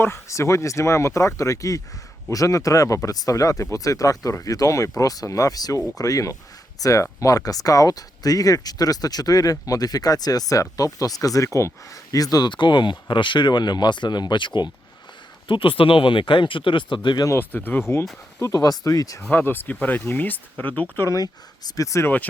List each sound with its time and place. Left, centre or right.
0.0 s speech: left
15.4 s speech: left
17.5 s speech: left
18.3 s speech: left
19.3 s speech: left
21.1 s speech: left
22.0 s speech: left